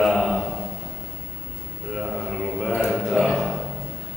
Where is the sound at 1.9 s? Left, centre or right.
Centre.